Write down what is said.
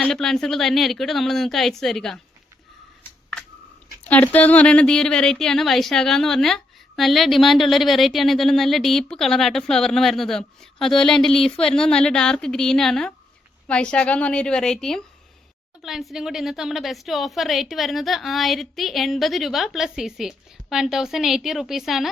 നല്ല പ്ലാന്റ്സുകൾ തന്നെയായിരിക്കും കേട്ടോ നമ്മൾ നിങ്ങൾക്ക് അയച്ചു തരിക. അടുത്തതെന്ന് പറയുന്നത് ഈ ഒരു വെറൈറ്റിയാണ്. വൈശാഖ എന്ന് പറഞ്ഞാൽ നല്ല ഡിമാൻഡുള്ളൊരു വെറൈറ്റിയാണ്. ഇതുപോലെ നല്ല ഡീപ്പ് കളറായിട്ട് ഫ്ലവറിന് വരുന്നത്. അതുപോലെ അതിന്റെ ലീഫ് വരുന്നത് നല്ല ഡാർക്ക് ഗ്രീൻ ആണ്. വൈശാഖ എന്ന് പറഞ്ഞ ഒരു വെറൈറ്റിയും പ്ലാന്റ്സിനും കൂടി ഇന്നത്തെ നമ്മുടെ best offer rate വരുന്നത് 1080 രൂപ പ്ലസ് CC, 1080 റുപ്പീസാണ്.